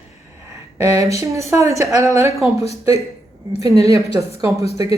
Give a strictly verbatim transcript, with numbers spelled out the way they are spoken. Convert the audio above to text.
Ee, şimdi sadece aralara kompozitte finali yapacağız. Kompozite.